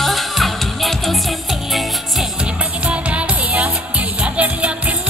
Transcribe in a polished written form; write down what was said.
Hari ni aku cantik, cantik bagi badari, bidadari aku.